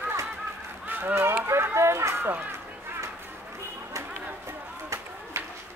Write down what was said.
Oh, attention.